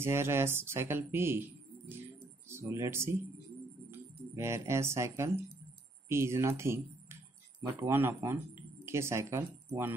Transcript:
Here S cycle P. So let's see, where S cycle P is nothing but 1 upon K cycle 1.